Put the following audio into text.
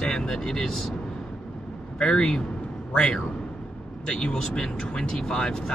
That it is very rare that you will spend 25,000.